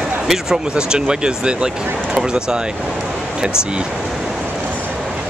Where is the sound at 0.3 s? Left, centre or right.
Centre.